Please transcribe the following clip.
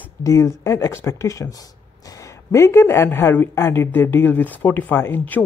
Deals and expectations. Meghan and Harry ended their deal with Spotify in June.